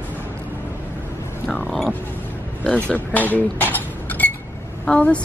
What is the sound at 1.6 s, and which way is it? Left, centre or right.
Music, centre.